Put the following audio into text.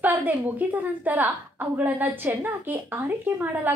ಸ್ಪರ್ಧೆ ಮುಗಿದ ನಂತರ ಅವುಗಳನ್ನು ಚೆನ್ನಾಗಿ ಆರೈಕೆ ಮಾಡಲಾಗುತ್ತದೆ.